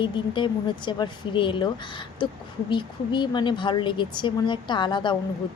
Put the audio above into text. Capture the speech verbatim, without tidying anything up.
এই দিনটাই মনে হচ্ছে আবার ফিরে এলো। তো খুবই খুবই মানে ভালো লেগেছে, মনে হয় একটা আলাদা অনুভূতি।